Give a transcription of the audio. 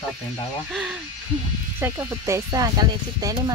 Tao tiền tao đó. Sẽ có một té xa cái này chỉ té lên mà.